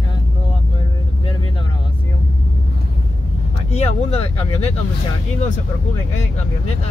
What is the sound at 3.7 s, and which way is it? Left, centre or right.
Vehicle, left.